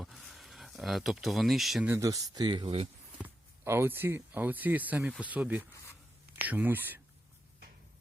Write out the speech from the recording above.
Тобто вони ще не достигли. А оці самі по собі чомусь.